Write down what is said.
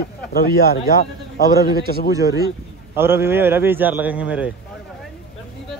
रवि हार गया। अब रवि के चश्मू जोरी, अब रवि वही हो रहा, 20,000 लगेंगे मेरे।